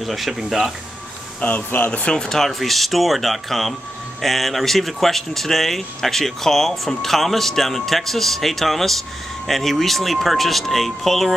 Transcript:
Here's our shipping doc of thefilmphotographystore.com. And I received a question today, actually a call from Thomas down in Texas. Hey Thomas. And he recently purchased a Polaroid.